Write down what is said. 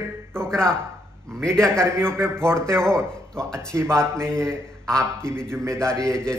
टोकरा मीडिया कर्मियों पे फोड़ते हो तो अच्छी बात नहीं है। आपकी भी जिम्मेदारी है।